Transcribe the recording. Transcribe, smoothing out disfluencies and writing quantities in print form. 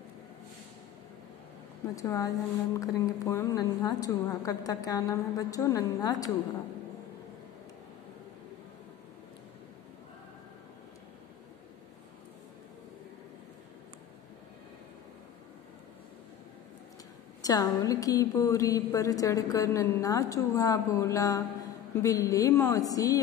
बच्चों आज हम लर्न करेंगे पोएम नन्हा चूहा। कविता क्या नाम है बच्चों? नन्हा चूहा। चावल की बोरी पर चढ़कर नन्हा चूहा बोला, बिल्ली मौसी।